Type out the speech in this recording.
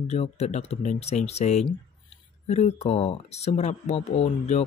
យកទៅដឹកទំនិញផ្សេងៗ ឬក៏សម្រាប់បងប្អូនយក។